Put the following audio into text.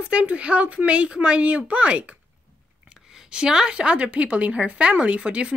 Them to help make my new bike. She asked other people in her family for different